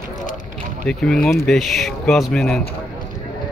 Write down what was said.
2015, газ менен.